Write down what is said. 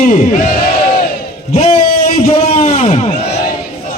જય જવાન.